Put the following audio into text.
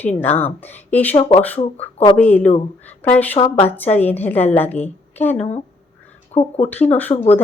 নাম। এইসব অসুখ কবে এলো? প্রায় সব বাচ্চার ইনহেলার লাগে কেন? খুব কঠিন অসুখ বোধ।